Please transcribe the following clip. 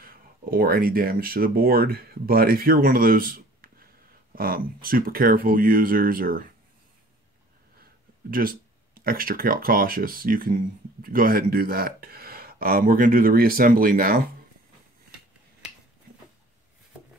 or any damage to the board. But if you're one of those super careful users or just extra cautious, you can go ahead and do that. We're going to do the reassembly now.